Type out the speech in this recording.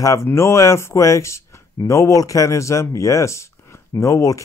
Have no earthquakes, no volcanism. Yes, no volcanism.